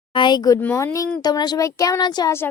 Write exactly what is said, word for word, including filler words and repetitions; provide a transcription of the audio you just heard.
Hi, good morning, তোমরা সবাই কেমন আছো? আশা।